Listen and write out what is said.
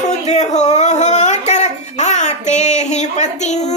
खुद हो कर आते हैं पति।